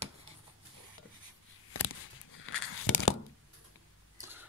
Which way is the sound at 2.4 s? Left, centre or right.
Left.